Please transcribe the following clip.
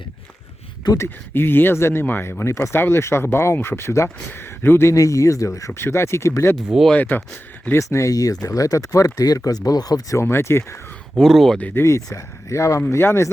Тут і в'їзду немає. Вони поставили шлагбаум, щоб сюди люди не їздили, щоб сюди тільки блядво это лісне їздило, этот квартирка з Болоховцем, эти уроди. Дивіться, я не знаю.